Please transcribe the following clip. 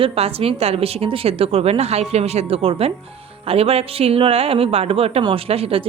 5 minute, তার বেশি কিন্তু সেদ্ধ করবেন না, হাই ফ্লেমে সেদ্ধ করবেন। আর এবার এক শিলনোড়ায় আমি বাটবো একটা মশলা, সেটা হচ্ছে।